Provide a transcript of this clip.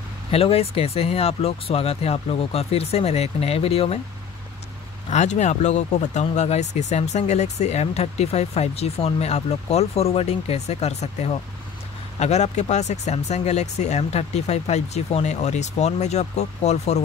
Hello guys, कैसे हैं आप लोग। स्वागत है आप लोगों का फिर से मेरे एक नए वीडियो में। आज मैं आप लोगों को बताऊंगा गाइस कि Samsung Galaxy M35 5G phone में आप लोग कॉल फॉरवर्डिंग कैसे कर सकते हो। अगर आपके पास एक Samsung Galaxy M35 5G phone है और इस फ़ोन में जो आपको कॉल फॉरवर्डिंग